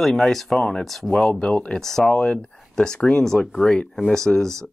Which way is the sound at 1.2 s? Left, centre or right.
Centre.